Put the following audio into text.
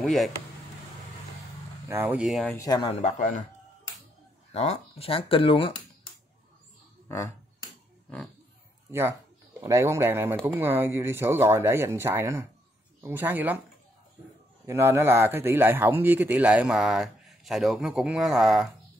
Quý vị. Nào quý vị xem mình bật lên nè. Đó, nó sáng kinh luôn á. Còn đây bóng đèn này mình cũng đi sửa rồi để dành xài nữa nè, nó cũng sáng dữ lắm. Cho nên nó là cái tỷ lệ hỏng với cái tỷ lệ mà xài được nó cũng là.